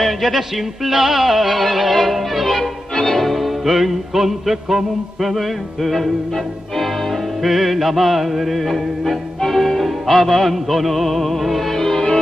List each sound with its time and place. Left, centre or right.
0.0 s a man's voice: centre
0.4 s music: centre
5.3 s music: centre
11.8 s music: centre